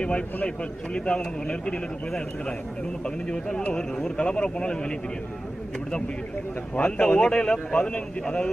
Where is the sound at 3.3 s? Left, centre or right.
Centre.